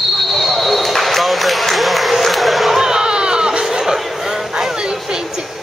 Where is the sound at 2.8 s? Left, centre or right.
Right.